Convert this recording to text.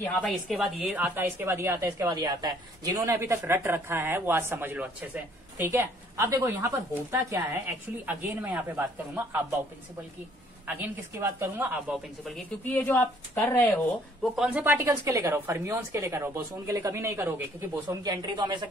हाँ भाई इसके बाद ये आता है, इसके बाद ये आता है, इसके बाद ये आता है। जिन्होंने अभी तक रट रखा है वो आज समझ लो अच्छे से, ठीक है। अब देखो यहाँ पर होता क्या है एक्चुअली, अगेन मैं यहाँ पे बात करूंगा आफबाउ प्रिंसिपल की। अगेन किसकी बात करूंगा, आफबाउ प्रिंसिपल की, क्योंकि ये जो आप कर रहे हो वो कौन से पार्टिकल्स के लिए करो, फर्मियोन्स के लिए करो, बोसोन के लिए कभी नहीं करोगे, क्योंकि बोसोन की एंट्री तो हमेशा।